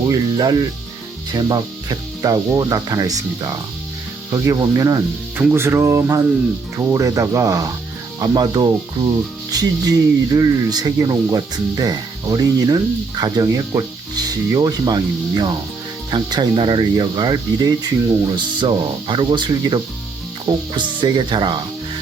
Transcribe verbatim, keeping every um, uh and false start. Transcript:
오일날 제막했다고 나타나 있습니다. 거기에 보면은 둥그스름한 돌에다가 아마도 그 취지를 새겨놓은 것 같은데, 어린이는 가정의 꽃이요 희망이며 장차 이 나라를 이어갈 미래의 주인공으로서 바르고 슬기롭고 굳세게 자라.